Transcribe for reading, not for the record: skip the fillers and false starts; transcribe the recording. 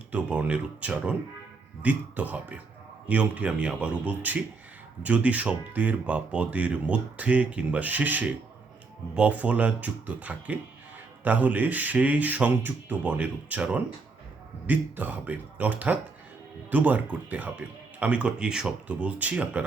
বর্ণের উচ্চারণ দ্বিত্ব হবে। নিয়মটি আমি আবারও বলছি, যদি শব্দের বা পদের মধ্যে কিংবা শেষে বফলা যুক্ত থাকে তাহলে সেই সংযুক্ত বর্ণের উচ্চারণ দ্বিত্ব হবে, অর্থাৎ দুবার করতে হবে। আমি কটি শব্দ বলছি, আপনারা।